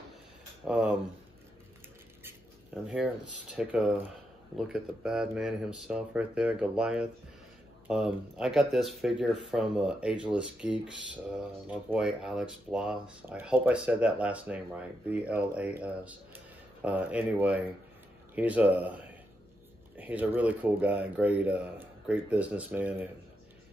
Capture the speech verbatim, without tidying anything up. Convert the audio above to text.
Um, and here, let's take a look at the bad man himself right there, Goliath. Um, I got this figure from uh, Ageless Geeks, uh, my boy Alex Blas. I hope I said that last name right, B L A S. Uh, anyway, he's a he's a really cool guy, great, uh, great businessman, and